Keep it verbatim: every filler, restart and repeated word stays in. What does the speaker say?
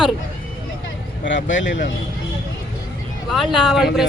మరి అబ్బాయిలు ఎలా ఉన్నారు? వాళ్ళ వాళ్ళు.